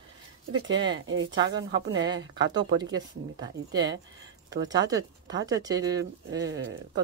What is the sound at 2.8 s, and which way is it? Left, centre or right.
Speech, centre.